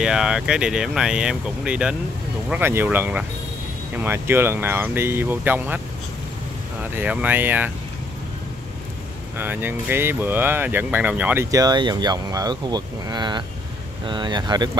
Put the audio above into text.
Cái địa điểm này em cũng đi đến cũng rất là nhiều lần rồi, nhưng mà chưa lần nào em đi vô trong hết. Thì hôm nay nhân cái bữa dẫn bạn đầu nhỏ đi chơi vòng vòng ở khu vực nhà thờ Đức.